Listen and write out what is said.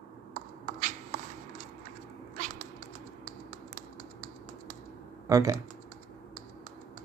Okay.